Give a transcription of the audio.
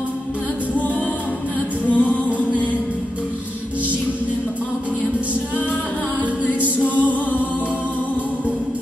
Płonę, płonę, płonę zimnym ogniem czarnych słów.